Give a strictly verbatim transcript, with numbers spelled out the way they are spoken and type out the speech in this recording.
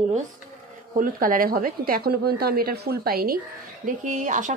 রোজ হলুদ কালারে হবে, কিন্তু এখনও পর্যন্ত আমি এটার ফুল পাইনি। দেখি আশা।